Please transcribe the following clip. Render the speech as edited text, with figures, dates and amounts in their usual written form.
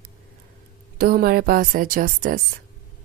तो हमारे पास है जस्टिस।